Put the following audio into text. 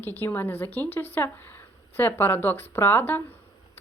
Який у мене закінчився, це Парадокс Прада.